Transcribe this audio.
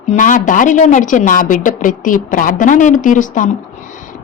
నా దారిలో నడిచే నా బిడ్డ ప్రతి ప్రార్థన నేను తీరుస్తాను.